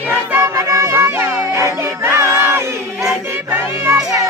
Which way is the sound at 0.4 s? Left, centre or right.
Right.